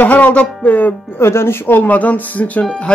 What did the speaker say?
Hər halda ödəniş olmadan sizin üçün.